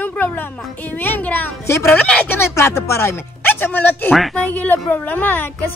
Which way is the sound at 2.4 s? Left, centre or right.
Left.